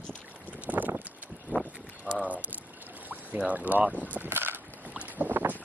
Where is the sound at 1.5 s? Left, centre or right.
Left.